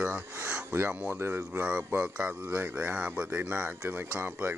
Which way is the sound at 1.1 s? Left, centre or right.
Right.